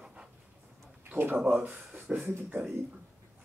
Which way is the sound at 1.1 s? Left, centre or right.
Right.